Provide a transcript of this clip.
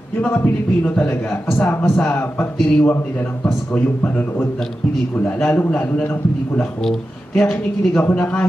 Yung mga Pilipino talaga, kasama sa pagdiriwang nila ng Pasko, yung panonood ng pelikula, lalong-lalo na ng pelikula ko. Kaya kinikilig ako na kahit